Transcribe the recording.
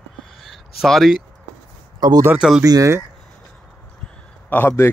सारी अब उधर चल दी हैं, आप देख।